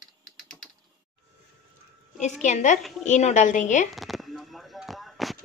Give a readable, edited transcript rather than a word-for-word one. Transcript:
इसके अंदर इनो डाल देंगे।